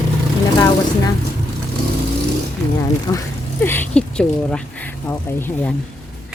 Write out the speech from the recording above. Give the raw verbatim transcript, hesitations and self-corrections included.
Pinabawas na. Ayan. Oh, itsura. Okay, ayan.